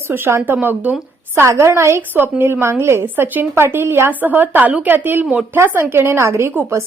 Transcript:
सुशांत मगदूम, सागर नाईक, स्वप्नील मांगले, सचिन पाटील यासह तालुक्यातील मोठ्या संख्येने नागरिक उपस्थित.